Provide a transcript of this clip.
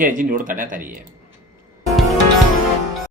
यांची निवड करण्यात आली आहे.